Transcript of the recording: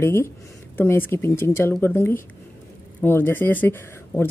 तो मैं इसकी पिंचिंग चालू कर दूंगी और जैसे जैसे और।